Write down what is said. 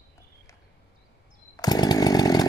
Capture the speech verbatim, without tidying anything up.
(no speech)